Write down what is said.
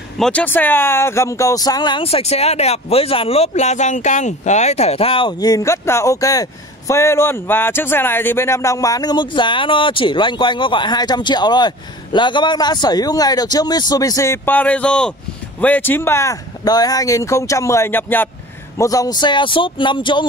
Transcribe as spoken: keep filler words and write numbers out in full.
Một chiếc xe gầm cầu sáng láng sạch sẽ đẹp với dàn lốp la răng căng, đấy, thể thao nhìn rất là ok, phê luôn. Và chiếc xe này thì bên em đang bán cái mức giá nó chỉ loanh quanh có khoảng hai trăm triệu thôi là các bác đã sở hữu ngay được chiếc Mitsubishi Pajero V chín ba đời hai nghìn không trăm mười nhập Nhật. Một dòng xe súp năm chỗ.